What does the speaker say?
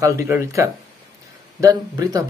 Dikreditkan. Dan berita.